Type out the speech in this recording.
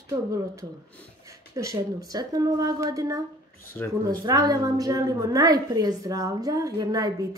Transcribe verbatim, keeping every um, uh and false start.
To bi bilo to. Još jednom sretna nova godina. Sretno Puno zdravlja vam želimo, najprije zdravlja, jer najbitnije.